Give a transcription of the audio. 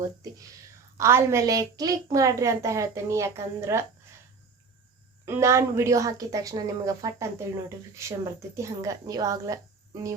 ಒತ್ತಿ ಆಲ್ ಮೇಲೆ ಕ್ಲಿಕ್ ಮಾಡಿರಿ ಅಂತ ಹೇಳ್ತೇನೆ. ಯಾಕಂದ್ರೆ ನಾನು ವಿಡಿಯೋ ಹಾಕಿದ ತಕ್ಷಣ ನಿಮ್ಗೆ ಫಟ್ ಅಂತೇಳಿ ನೋಟಿಫಿಕೇಷನ್ ಬರ್ತೈತಿ. ಹಂಗೆ ನೀವಾಗಲೇ ನೀವು.